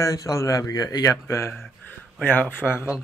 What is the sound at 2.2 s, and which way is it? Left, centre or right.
Speech, left.